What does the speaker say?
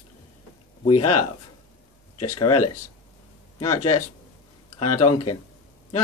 We have Jessica Ellis. You alright, Jess? Hannah Donkin. You